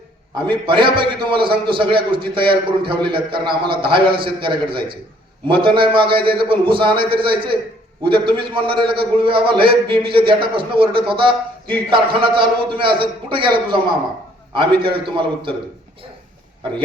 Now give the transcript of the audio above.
आम्ही बऱ्यापैकी तुम्हाला सांगतो सगळ्या गोष्टी तयार करून ठेवलेल्या आहेत, कारण आम्हाला 10 वेळा शेतकऱ्याकडे जायचे, मतं नाही मागायला जायचं, पण ऊस आणाय तरी जायचंय. उद्या तुम्हीच म्हणणार आहे का गुळवे आबा लय बीबीच्या देठापासून ओरडत होता की कारखाना चालू, तुम्ही असं कुठं गेला तुझा मामा? आम्ही त्यावेळेस तुम्हाला उत्तर देऊ. आणि.